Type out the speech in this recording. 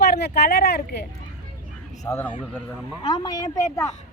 பாருங்க, கலரா இருக்கு. சாதனா உங்கள் பேர் தானம்மா? ஆமா, என் பேர் தான்.